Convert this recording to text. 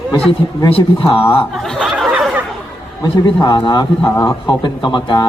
ไม่ใช่พิธา ไม่ใช่พิธานะพิธาเขาเป็นกรรมการ